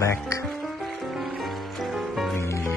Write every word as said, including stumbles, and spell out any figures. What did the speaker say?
Back. We.